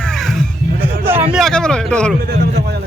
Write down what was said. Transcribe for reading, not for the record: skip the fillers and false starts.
আমি একে বলো, এটা ধরো।